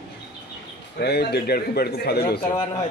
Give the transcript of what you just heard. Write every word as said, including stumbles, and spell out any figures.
કઈ દેડકું બેડકું ખાધેલું હશે. કરવાનો હોય.